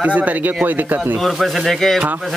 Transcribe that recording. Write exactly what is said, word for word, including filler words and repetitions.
किसी तरीके कोई दिक्कत नहीं। दो रुपए से लेके एक हाँ। रुपए से।